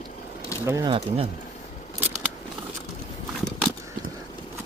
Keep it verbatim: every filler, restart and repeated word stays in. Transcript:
Tanggalin na natin yan.